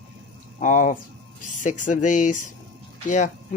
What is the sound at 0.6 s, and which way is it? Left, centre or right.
Speech, left.